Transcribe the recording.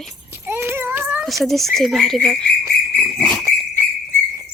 कसं दिसतंय भारी बघा.